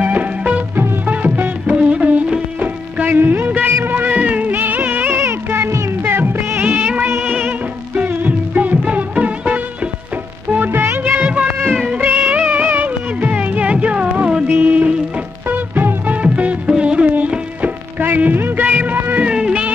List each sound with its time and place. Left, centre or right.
0.0 s music: right
3.1 s music of bollywood: right
3.8 s music: right
6.6 s music of bollywood: right
7.1 s music: right
10.5 s music: right
11.1 s music: right
17.1 s music of bollywood: right
19.2 s music: centre